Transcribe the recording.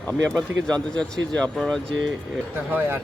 আমি আপনার থেকে জানতে চাচ্ছি যে আপনারা যে হয় আর।